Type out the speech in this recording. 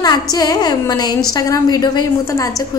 ନାଚେ, ମାନେ Instagram video ପାଇଁ ମୁଁ ତ ନାଚେ।